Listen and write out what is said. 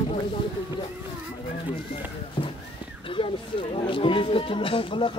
Telefon qila.